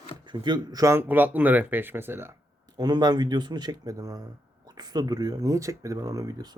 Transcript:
Çünkü şu an kulaklığım da Rampage mesela. Onun ben videosunu çekmedim ha. Kutusu da duruyor. Niye çekmedim ben onun videosunu?